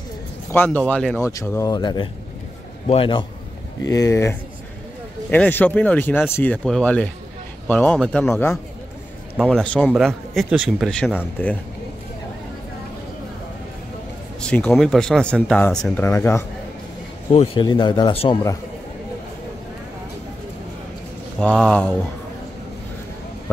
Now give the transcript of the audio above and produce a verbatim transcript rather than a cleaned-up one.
¿Cuándo valen ocho dólares? Bueno, eh, en el shopping original sí, después vale. Bueno, vamos a meternos acá. Vamos a la sombra. Esto es impresionante, ¿eh? cinco mil personas sentadas entran acá. Uy, qué linda que está la sombra. Wow.